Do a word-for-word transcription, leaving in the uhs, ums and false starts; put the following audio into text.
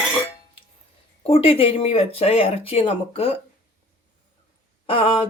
കൂട്ടി തിരുമ്മി വെച്ച ഇറച്ചി നമുക്ക്.